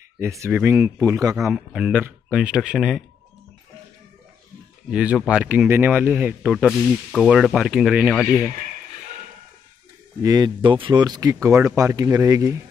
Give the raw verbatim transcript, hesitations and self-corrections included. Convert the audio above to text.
ये swimming pool का काम अंडर कंस्ट्रक्शन है। ये जो पार्किंग देने वाली है totally covered parking रहने वाली है। ये दो फ्लोर्स की कवर्ड पार्किंग रहेगी।